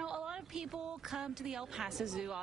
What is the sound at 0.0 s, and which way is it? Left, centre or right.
A woman's voice, right.